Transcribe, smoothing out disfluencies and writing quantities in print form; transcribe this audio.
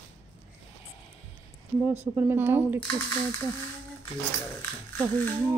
बहुत सुकून मिलता है उंगली खींचते हैं तो।